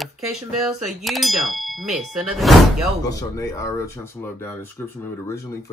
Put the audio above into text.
Notification bell so you don't miss another video. Go show Nate IRL channel some love down in the description. Remember the original link for